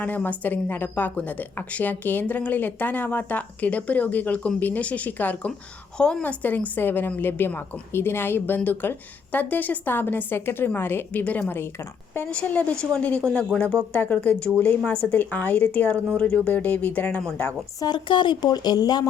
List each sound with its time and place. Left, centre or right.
0.0 s speech: left
6.0 s a woman's voice: centre
6.2 s a woman's voice: left
12.3 s speech: centre
12.7 s a woman's voice: centre
13.0 s speech: left
17.7 s speech: left